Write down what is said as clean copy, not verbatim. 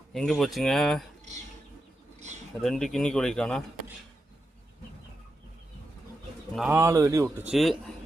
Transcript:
எங்கே போச்சுங்க? 2 கிண்ணி கோழி காணா, 4 வெளியே விட்டுச்சு.